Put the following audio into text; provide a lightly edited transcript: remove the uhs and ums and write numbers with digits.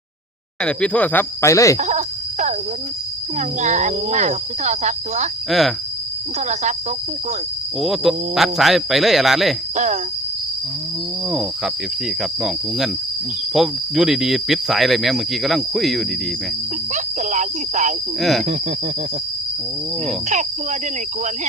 แต่ปิดโทรศัพท์ไปเลย เออเห็นยังยาอันมากคือโทรศัพท์ตัว เออ โทรศัพท์ตกปุ๊กเลย โอ้ตัดสายไปเลยอะไรเลย เออ โอ้ครับ FC ครับน้องถุงเงินพออยู่ดีๆปิดสายเลยแม่เมื่อกี้กำลังคุยอยู่ดีๆแม่ ตลาดที่ตาย เออโอ้ แค่ตัวเดี๋ยวนี้กวนแฮ